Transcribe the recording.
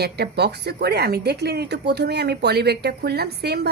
একটা বক্সে করে আমি দেখলেনই তো প্রথমে আমি পলিব্যাগটা খুললাম, সেম।